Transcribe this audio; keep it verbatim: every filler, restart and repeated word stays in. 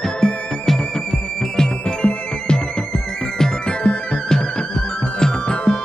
(no speech)